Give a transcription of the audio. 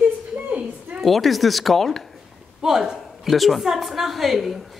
This place. What is this called? What? This one. Satsnakheli.